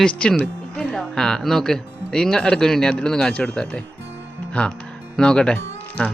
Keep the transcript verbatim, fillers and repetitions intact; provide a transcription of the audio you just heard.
Twist ഉണ്ട്. ആ നോക്ക്, ഇങ്ങ എടുക്കും, പിന്നെ അതിലൊന്ന് കാണിച്ചു കൊടുത്താട്ടെ. ആ നോക്കട്ടെ. ആ.